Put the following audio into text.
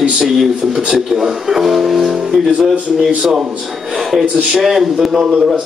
Youth in particular. You deserve some new songs. It's a shame that none of the rest